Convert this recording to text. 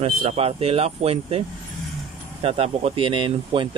Nuestra parte de la fuente. Ya tampoco tienen puente.